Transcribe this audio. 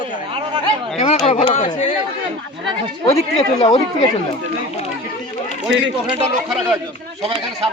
Camera করো ভালো করে। ওদিক থেকে চলে যাও, ওদিক থেকে চলে যাও। ওখানটা লক্ষ্য রাখার জন্য সবাই এখানে।